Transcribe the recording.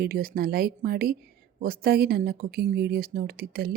ವೀಡಿಯೋಸ್ನ ಲೈಕ್ ಮಾಡಿ. ಹೊಸದಾಗಿ ನನ್ನ ಕುಕ್ಕಿಂಗ್ ವೀಡಿಯೋಸ್ ನೋಡ್ತಿದ್ದಲ್ಲಿ.